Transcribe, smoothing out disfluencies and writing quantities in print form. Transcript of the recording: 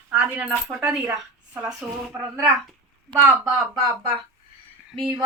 అది నన్ను ఫోటో తీరా, అసలు సూపర్ ఉందిరా. బా బా బా బా మీ.